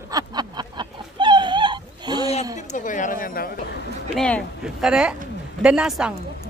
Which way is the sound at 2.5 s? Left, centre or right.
Left.